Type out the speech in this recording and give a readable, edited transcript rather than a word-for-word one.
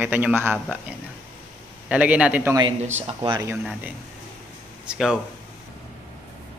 Kita nyo mahaba. Yan. Lalagay natin to ngayon dun sa aquarium natin. Let's go!